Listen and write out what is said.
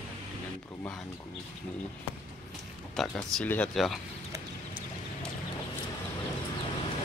Dengan perumahanku ini tak kasih lihat ya.